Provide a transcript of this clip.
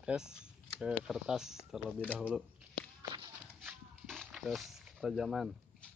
Tes ke kertas terlebih dahulu. Tes ketajaman.